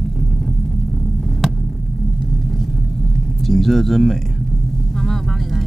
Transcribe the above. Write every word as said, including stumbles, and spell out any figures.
景色真美。妈妈，我帮你来。